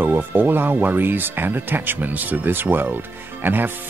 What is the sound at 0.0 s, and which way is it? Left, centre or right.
Speech, right.